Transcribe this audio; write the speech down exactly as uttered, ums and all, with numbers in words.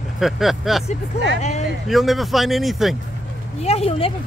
It's super cool. And You'll never find anything. Yeah, you'll never.